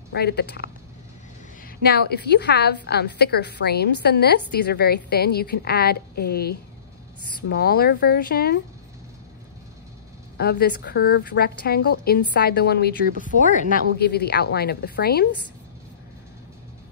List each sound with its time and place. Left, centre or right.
0.1 s a woman's voice: left
1.8 s a woman's voice: left
7.4 s a woman's voice: left
10.3 s a woman's voice: left